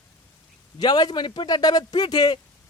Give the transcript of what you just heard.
जेवायची म्हणे पीठ डब्यात पीठ आहे.